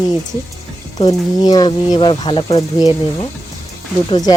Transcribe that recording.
নিয়েছি। তো নিয়ে আমি এবার ভালো করে ধুয়ে নেব। দুটো।